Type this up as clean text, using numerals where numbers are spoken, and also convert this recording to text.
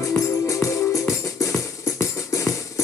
(no speech)